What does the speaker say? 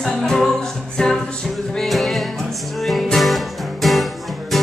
Most times she was being sweet.